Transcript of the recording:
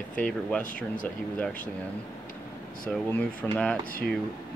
Favorite westerns that he was actually in. So we'll move from that to